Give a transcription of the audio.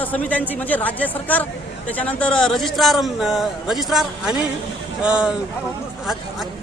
समित्यांची, म्हणजे राज्य सरकार, त्याच्यानंतर रजिस्ट्रार आणि